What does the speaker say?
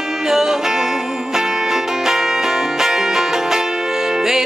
No. They